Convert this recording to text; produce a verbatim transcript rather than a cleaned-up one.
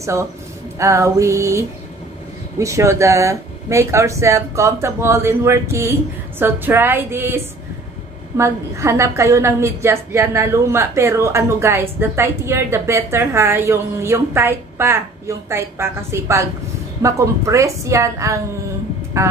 So, uh, we we should uh, make ourselves comfortable in working. So, try this. Maghanap kayo ng medyas dyan na luma. Pero ano guys, the tighter the better ha. Yung, yung tight pa. Yung tight pa kasi pag makompress yan ang